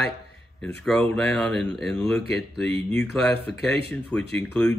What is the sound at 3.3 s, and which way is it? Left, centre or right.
Speech, left.